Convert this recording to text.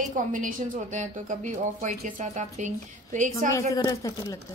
Combinations होते हैं, तो कभी ऑफ वाइट के साथ आप पिंक, तो एक साथ ऐसे करो, एस्थेटिक लगता है।